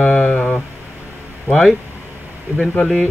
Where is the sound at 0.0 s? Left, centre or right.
Centre.